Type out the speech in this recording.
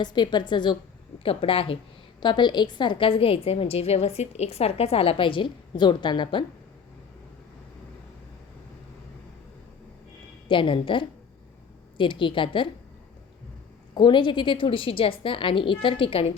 पेपरचा जो कपडा आहे तो आपल्याला एकसारखाच घ्यायचा आहे, म्हणजे व्यवस्थित एकसारखाच आला पाहिजे जोडताना पण. त्यानंतर तिरकी कातर कोण्याच्या तिथे थोडीशी जास्त आणि इतर ठिकाणी.